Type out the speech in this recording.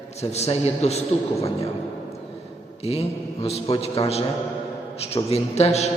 Це все є достукування. І Господь каже, що Він теж.